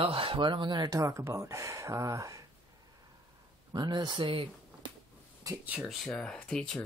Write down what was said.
Well, what am I going to talk about? I'm going to say teachers.